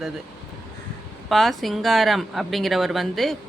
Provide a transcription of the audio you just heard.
ப. சிங்காரம் அப்படிங்கிறவர் வந்து.